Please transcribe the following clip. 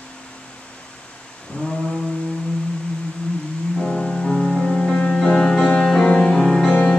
Of you.